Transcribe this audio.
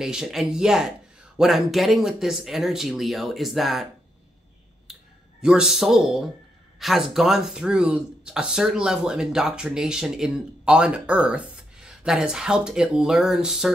And yet, what I'm getting with this energy, Leo, is that your soul has gone through a certain level of indoctrination on Earth that has helped it learn